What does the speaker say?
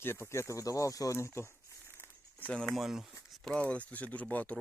Ті пакети видавав сьогодні, то все нормально справились. Тут ще дуже багато.